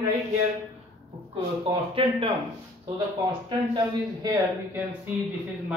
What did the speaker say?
Right here constant term. So the constant term is here, we can see this is.